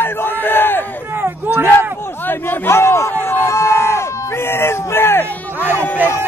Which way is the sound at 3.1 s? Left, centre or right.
Left.